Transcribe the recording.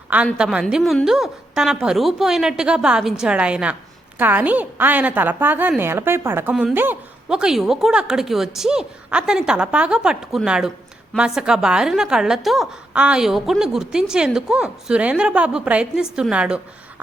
అంతమంది ముందు తన పరువు పోయినట్టుగా భావించాడాయన. కానీ ఆయన తలపాగా నేలపై పడకముందే ఒక యువకుడు అక్కడికి వచ్చి అతని తలపాగా పట్టుకున్నాడు. మసకబారిన కళ్లతో ఆ యువకుడిని గుర్తించేందుకు సురేంద్రబాబు ప్రయత్నిస్తున్నాడు.